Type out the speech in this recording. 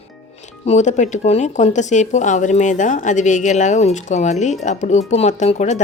మూత పెట్టుకొని కొంతసేపు ఆవిరి మీద అది వేగేలాగా ఉంచుకోవాలి. అప్పుడు ఉప్పు మొత్తం కూడా.